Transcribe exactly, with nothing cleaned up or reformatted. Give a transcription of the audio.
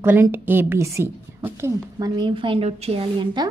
Equivalent A B C. Okay, మనం ఏం find out చేయాలి అంట?